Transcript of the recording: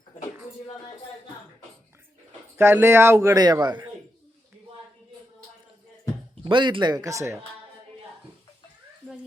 काय लय अवघड आहे बा. बघितलं का कसं आहे?